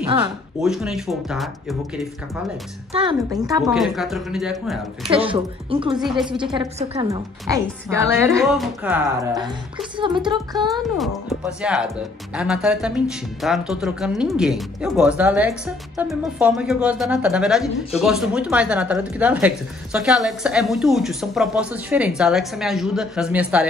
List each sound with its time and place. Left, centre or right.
0.0 s speech: centre
0.6 s speech: centre
2.9 s speech: centre
5.0 s a woman's voice: centre
5.9 s speech: centre
6.3 s a woman's voice: centre
10.7 s speech: centre